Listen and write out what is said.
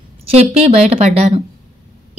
చెప్పి బయటపడ్డాను.